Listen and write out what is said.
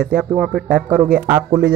जैसे आप वहाँ पे टाइप करोगे आपको ले।